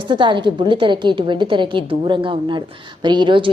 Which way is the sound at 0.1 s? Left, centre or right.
Right.